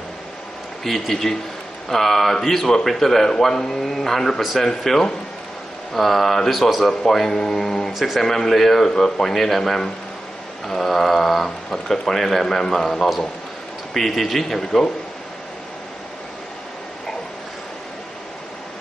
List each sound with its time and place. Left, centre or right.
0.8 s a man's voice: centre
7.9 s speech: centre
8.2 s a man's voice: centre
10.7 s a sound: centre
11.4 s a man's voice: centre